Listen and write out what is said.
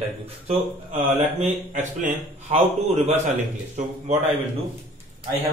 So let me explain how to reverse a linked list. So what I will do, I have